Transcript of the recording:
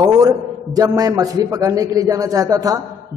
और जब मैं मछली पकड़ने के लिए जाना चाहता था।